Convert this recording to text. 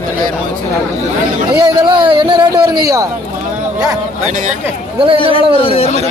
ஐயா இதெல்லாம் என்ன ரேட்டு வருங்க ஐயா? இதெல்லாம் என்ன விலை வருங்க?